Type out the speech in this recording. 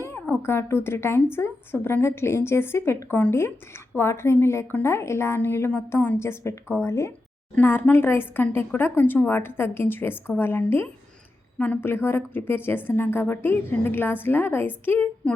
ఒక 2-3 టైమ్స్ శుభ్రంగా క్లీన్ చేసి పెట్టుకోండి. వాటర్ ఏమీ లేకుండా ఇలా నీళ్ళు మొత్తం వంచేసి పెట్టుకోవాలి. నార్మల్ రైస్ కంటే కూడా కొంచెం వాటర్ తగ్గించి వేసుకోవాలండి. మనం పులిహోరకు ప్రిపేర్ చేస్తున్నాం కాబట్టి 2 గ్లాసుల రైస్కి 3.